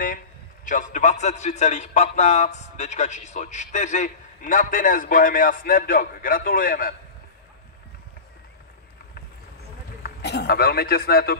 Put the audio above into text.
Čas 23,15, dečka číslo 4, Natines Bohemia Snapdog. Gratulujeme. A velmi těsné to